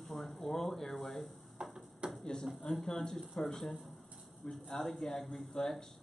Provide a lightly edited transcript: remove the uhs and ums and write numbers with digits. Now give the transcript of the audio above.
For an oral airway is an unconscious person without a gag reflex.